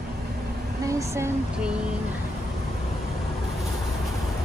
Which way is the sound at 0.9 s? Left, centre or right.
Centre.